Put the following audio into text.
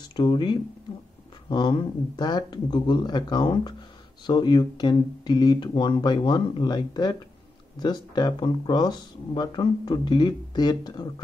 Story from that Google account. So you can delete one by one like that. Just tap on cross button to delete that.